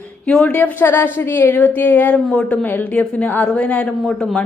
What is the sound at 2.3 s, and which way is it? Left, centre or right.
A woman's voice, centre.